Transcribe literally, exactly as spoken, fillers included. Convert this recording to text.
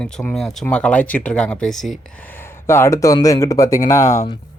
சும்மா சும்மா கலாய்ச்சிட்டு இருக்காங்க பேசி. அடுத்து வந்து எங்கிட்டு பார்த்தீங்கன்னா.